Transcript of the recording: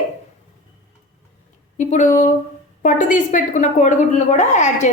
ఇప్పుడు పట్టు తీసి పెట్టుకున్న కోడిగుడ్లను కూడా యాడ్.